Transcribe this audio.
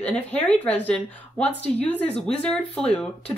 And if Harry Dresden wants to use his wizard Floo to